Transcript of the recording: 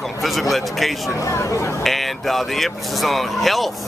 On physical education and the emphasis on health.